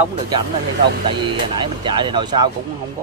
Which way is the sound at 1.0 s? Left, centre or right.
Centre.